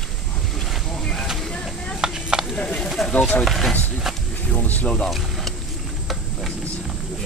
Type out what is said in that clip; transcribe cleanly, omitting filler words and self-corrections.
But also it can, if you want to slow down. For instance.